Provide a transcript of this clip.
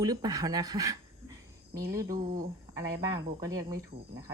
หรือเปล่านะคะ มีฤดูอะไรบ้างโบก็เรียกไม่ถูกนะคะ